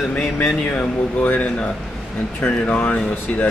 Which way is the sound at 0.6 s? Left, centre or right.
Left.